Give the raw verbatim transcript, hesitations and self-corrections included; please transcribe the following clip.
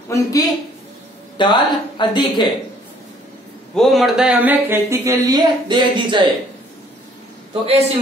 उनकी ढाल अधिक है, वो मृदाएं हमें खेती के लिए दे दी जाए। तो ऐसी।